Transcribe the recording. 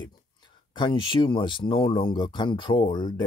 Consumers no longer control.